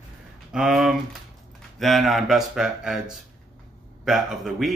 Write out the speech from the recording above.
Then on Best Bet Ed's Bet of the Week.